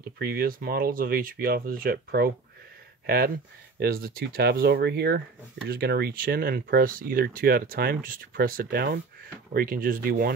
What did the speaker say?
The previous models of HP OfficeJet Pro had is the two tabs over here. You're just going to reach in and press either two at a time just to press it down, or you can just do one.